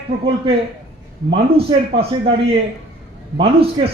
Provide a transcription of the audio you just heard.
প্রকল্পে মানুষের পাশে দাঁড়িয়ে মানুষকে।